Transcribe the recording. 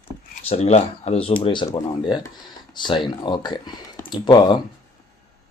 சரிங்களா? அது சூப்பர்வைசர் பண்ண வேண்டிய சைன். ஓகே, இப்போது.